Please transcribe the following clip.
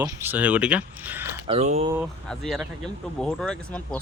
চ' সেই গতিকে আৰু আজি ইয়াতে থাকিম। তো বহুতৰে কিছুমান।